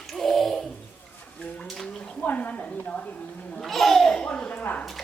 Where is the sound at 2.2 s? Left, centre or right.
Left.